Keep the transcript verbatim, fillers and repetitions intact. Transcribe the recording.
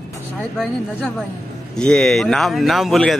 शाहिद भाई नहीं, नजफ भाई। ये नाम नाम भूल गए।